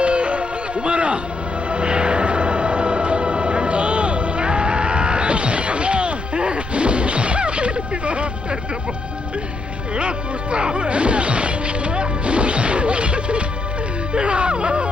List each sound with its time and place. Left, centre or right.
0.0 s music: right
9.9 s music: right